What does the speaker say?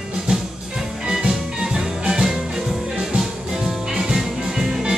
(no speech)